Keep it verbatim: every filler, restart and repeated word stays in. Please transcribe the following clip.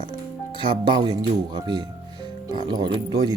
คาบเบ้ายังอยู่ครับพี่ พระหล่อด้วยด้วย